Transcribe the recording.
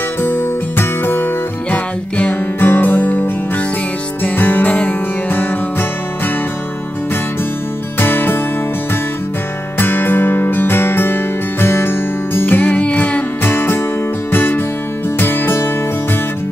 Y al tiempo te pusiste en medio. Qué bien.